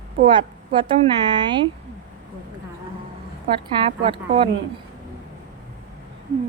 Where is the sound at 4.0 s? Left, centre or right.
Centre.